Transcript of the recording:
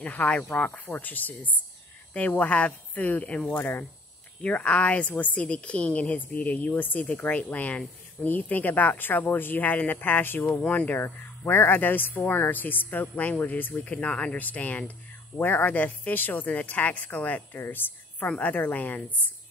In high rock fortresses. They will have food and water. Your eyes will see the king in his beauty. You will see the great land. When you think about troubles you had in the past, you will wonder, where are those foreigners who spoke languages we could not understand? Where are the officials and the tax collectors from other lands?